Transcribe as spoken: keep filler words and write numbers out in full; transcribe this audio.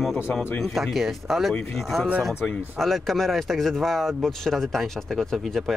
To samo co Infiniti. Tak jest, ale, Bo Infiniti to ale, to samo co Insta. Ale kamera jest tak ze dwa albo trzy razy tańsza z tego, co widzę po.